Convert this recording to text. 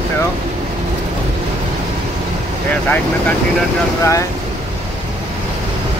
हो। ये साइड में कंटेनर चल रहा है।